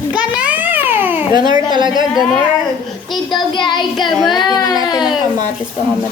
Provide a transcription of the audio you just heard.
Ganar! Ganor talaga, ganor. Tito ay Lalagyan na natin ng kamatis. Baka.